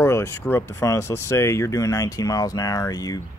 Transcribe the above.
Really screw up the front of this. Let's say you're doing 19 miles an hour, you